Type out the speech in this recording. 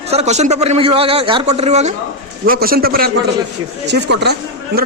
Sir, question paper ನಿಮಗೆ ಇವಾಗ ಯಾರು ಕೊಟ್ರಿ? ಇವಾಗ ಕ್ವಶನ್ ಪೇಪರ್ ಯಾರು ಕೊಟ್ರ? ಚೀಫ್ ಕೊಟ್ರ ಅಂದ್ರೆ?